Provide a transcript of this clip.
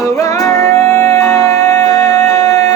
ไร